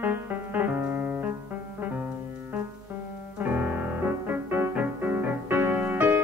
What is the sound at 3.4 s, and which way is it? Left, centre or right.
Music, right.